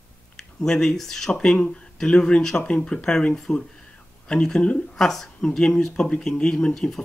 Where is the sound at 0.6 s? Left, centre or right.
Centre.